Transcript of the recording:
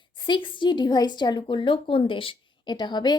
6G device চালু করলো কোন দেশ? এটা হবে।